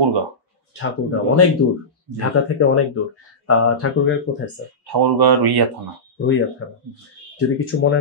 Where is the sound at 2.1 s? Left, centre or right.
Left.